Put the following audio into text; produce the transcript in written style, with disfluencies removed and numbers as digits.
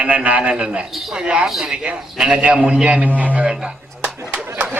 நான் என்ன இப்ப யார் நினைக்க? நினைச்சா முஞ்சான்னு கேட்க வேண்டாம்.